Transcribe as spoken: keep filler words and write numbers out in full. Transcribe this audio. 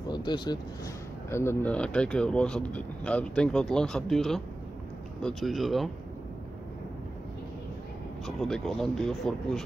Van de testrit. En dan uh, kijken hoe lang gaat het. Ja, ik denk dat het lang gaat duren. Dat sowieso wel. Het gaat wel denk ik wel lang duren voor de poes.